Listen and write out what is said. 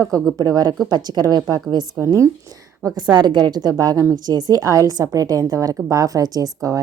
ఒక గుప్పెడు వరకు పచ్చి కరివేపాకు వేసుకొని ఒకసారి గరిటెతో బాగా మిక్స్ చేసి ఆయిల్ సపరేట్ అయ్యేంత వరకు బాగా ఫ్రై చేసుకోవాలి.